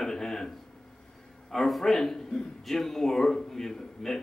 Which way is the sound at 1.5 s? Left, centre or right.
Centre.